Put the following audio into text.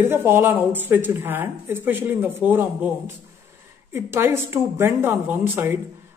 There is a fall on outstretched hand, especially in the forearm bones. It tries to bend on one side.